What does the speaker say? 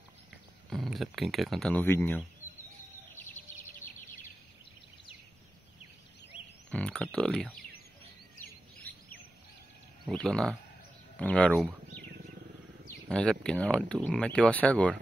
Mas é porque quem quer cantar no vídeo não. Cantou ali, ó. Outro lá na garuba. Mas é porque na hora tu meteu assim agora.